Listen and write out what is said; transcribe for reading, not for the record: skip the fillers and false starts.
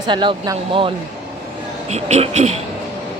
Sa loob ng mall.